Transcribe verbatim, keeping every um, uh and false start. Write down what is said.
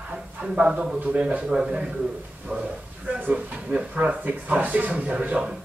한, 한반도 뭐 두 배인가 세 배가 되는 그 뭐예요? 그, 네, 플라스틱 섬. 플라스틱 섬이죠, 그죠?